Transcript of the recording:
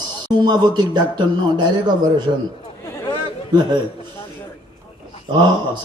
Homeopathic doctor ন, direct operation.